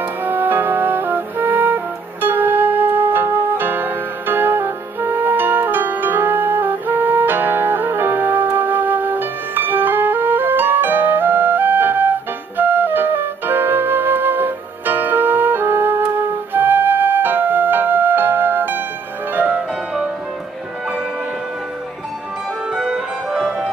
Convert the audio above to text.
(no speech)